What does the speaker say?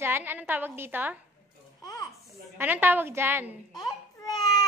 Dyan? Anong tawag dito? S. Anong tawag dyan?